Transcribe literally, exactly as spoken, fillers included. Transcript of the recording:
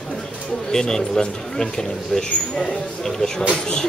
In England, drinking English, English hops.